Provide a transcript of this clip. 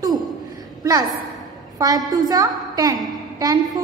2 plus 5 2 za 10, 10 4.